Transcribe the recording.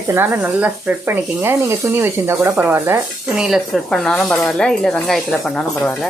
இதனால் நல்லா ஸ்ப்ரெட் பண்ணிக்கிங்க. நீங்கள் துணி வச்சுருந்தா கூட பரவாயில்ல, துணியில் ஸ்ப்ரெட் பண்ணாலும் பரவாயில்ல, இல்லை வெங்காயத்தில் பண்ணாலும் பரவாயில்ல.